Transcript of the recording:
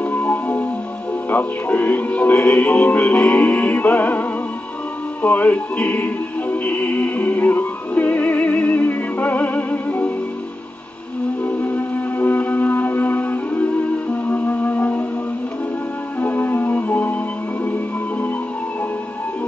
Das Schönste im Leben wollt ich dir geben.